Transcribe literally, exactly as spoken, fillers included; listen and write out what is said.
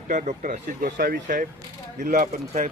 Doctor હર્ષિત ગોસાવી સાહેબ, જિલ્લા પંચાયત.